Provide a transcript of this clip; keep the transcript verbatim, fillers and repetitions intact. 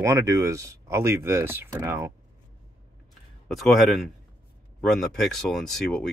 I wanna do is, I'll leave this for now. Let's go ahead and run the Pixel and see what we